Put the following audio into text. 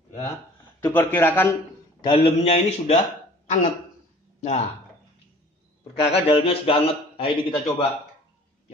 Ya, diperkirakan dalamnya ini sudah anget. Nah, perkirakan dalamnya sudah anget. Nah, ini kita coba.